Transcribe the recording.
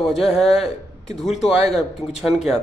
वजह है कि धूल तो आएगा क्योंकि छन के आता।